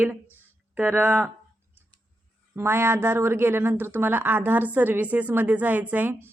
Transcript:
तर माय आधारवर गेल्यानंतर तुम्हाला आधार सर्व्हिसेसमध्ये जायचं आहे.